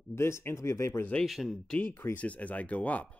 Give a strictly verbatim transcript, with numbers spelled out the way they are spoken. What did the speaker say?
This enthalpy of vaporization decreases as I go up.